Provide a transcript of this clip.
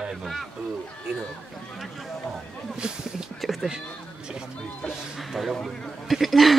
Jednou. Čo chceš?